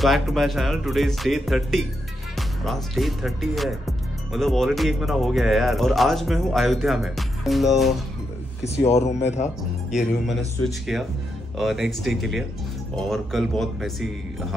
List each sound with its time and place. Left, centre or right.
0.0 s speech: centre
8.8 s speech: left
9.8 s speech: centre